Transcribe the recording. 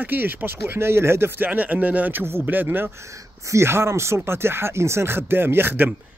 كيش parce que حنايا الهدف تاعنا اننا نشوفوا بلادنا في هرم السلطة تاعها إنسان خدام يخدم.